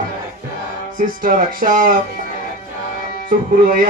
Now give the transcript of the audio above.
శిష్ట రక్ష సుహృదయ.